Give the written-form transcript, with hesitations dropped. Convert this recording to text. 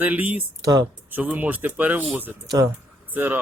Це ліс, що ви можете перевозити. Так. Це раз.